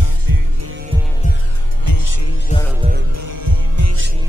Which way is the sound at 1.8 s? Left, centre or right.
Left.